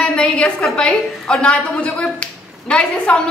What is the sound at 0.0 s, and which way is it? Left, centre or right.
A woman's voice, centre.